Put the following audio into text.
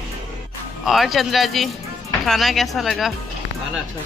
और चंद्रा जी, खाना कैसा लगा? खाना अच्छा।